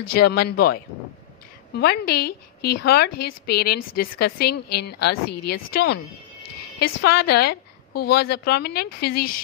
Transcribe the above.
German boy. One day he heard his parents discussing in a serious tone. His father, who was a prominent physician,